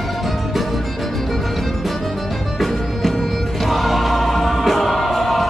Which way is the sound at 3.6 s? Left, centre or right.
Centre.